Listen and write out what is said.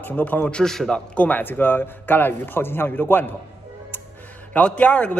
挺多朋友支持的，购买这个橄榄鱼泡金枪鱼的罐头。然后第二个。